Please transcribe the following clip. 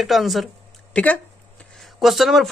Answer. ठीक है, question number.